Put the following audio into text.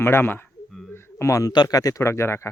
ગામડામાં. આમાં અંતર કાતે થોડાક જરાક.